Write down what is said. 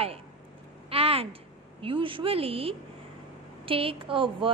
And usually take a